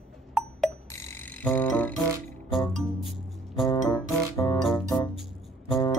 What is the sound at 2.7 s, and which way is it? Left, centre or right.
Music, centre.